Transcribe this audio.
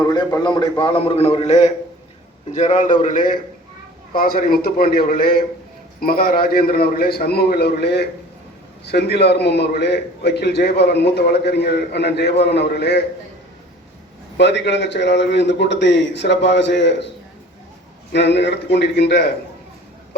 அவர்களே, பள்ளமடை பாலமுருகன் அவர்களே, ஜெரால்டு அவர்களே, பாசறை முத்துப்பாண்டி அவர்களே, மகா ராஜேந்திரன் அவர்களே, சண்முகவேல் அவர்களே, செந்தில் ஆறுமுகம் அவர்களே, வக்கீல் ஜெயபாலன், மூத்த வழக்கறிஞர் அண்ணன் ஜெயபாலன் அவர்களே, பகுதி கழக செயலாளர்கள், இந்த கூட்டத்தை சிறப்பாக நடத்தி கொண்டிருக்கின்ற.